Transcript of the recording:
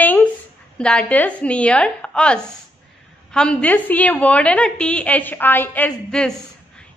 Things that is near us. हम this ये word है ना, THIS, this.